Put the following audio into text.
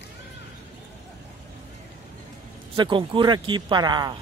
Se concurre aquí para